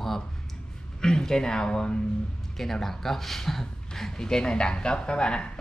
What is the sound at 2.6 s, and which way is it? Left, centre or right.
Speech, centre.